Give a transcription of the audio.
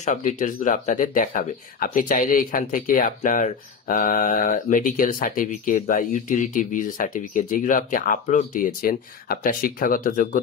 সব ডিটেলসগুলো আপনাদের দেখাবে। আপনি চাইলে এখান থেকে আপনার মেডিকেল সার্টিফিকেট বা utility bill certificate যেগুলো আপনি আপলোড দিয়েছেন, আপনার শিক্ষাগত যোগ্যতা।